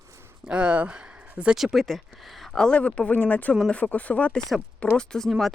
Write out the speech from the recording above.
зачепити. Але ви повинні на цьому не фокусуватися, просто знімати.